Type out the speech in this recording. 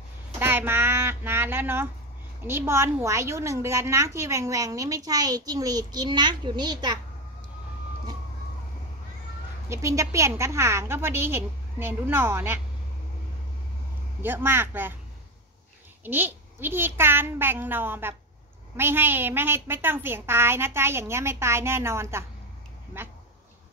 ได้มานานแล้วเนาะอันนี้บอนหัวอายุ1 เดือนนะที่แหว่งแหว่งนี่ไม่ใช่จิ้งหรีดกินนะอยู่นี่จ้ะ ยายพินจะเปลี่ยนกระถางก็พอดีเห็นเนี่ยดูหน่อเนี่ย เยอะมากเลย อันนี้วิธีการแบ่งหน่อแบบ ไม่ต้องเสี่ยงตายนะจ๊ะอย่างเงี้ยไม่ตายแน่นอนจ้ะ เห็นไหม